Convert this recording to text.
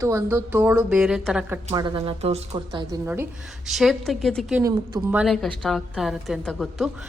ಒಂದು ತೋಳು ಬೇರೆ ಥರ ಕಟ್ ಮಾಡೋದನ್ನು ತೋರಿಸ್ಕೊಡ್ತಾ ಇದ್ದೀನಿ ನೋಡಿ. ಶೇಪ್ ತೆಗೆಯೋದಕ್ಕೆ ನಿಮ್ಗೆ ತುಂಬಾ ಕಷ್ಟ ಆಗ್ತಾ ಇರುತ್ತೆ ಅಂತ ಗೊತ್ತು.